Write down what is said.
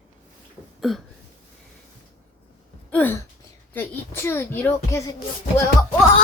자, 2층은 이렇게 생겼고요.